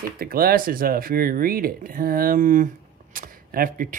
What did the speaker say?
Take the glasses off here to read it. After